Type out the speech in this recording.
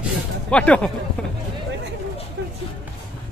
Waduh.